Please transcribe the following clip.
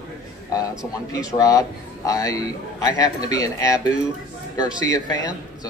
It's a one-piece rod. I happen to be an Abu Garcia fan.